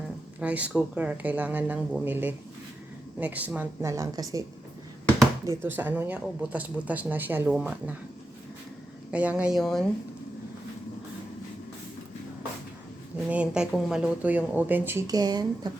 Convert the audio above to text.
Rice cooker, kailangan nang bumili. Next month na lang kasi dito sa ano niya, oh, butas-butas na siya, luma na. Kaya ngayon, hinihintay kong maluto yung oven chicken.